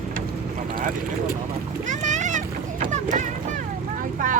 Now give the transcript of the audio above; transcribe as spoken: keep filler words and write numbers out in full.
มามาเดี๋ยวเรียกมามา เอาเปล่า